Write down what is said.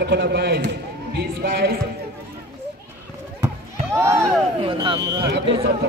खोला 22, 20-22। राम्रो। राम्रो।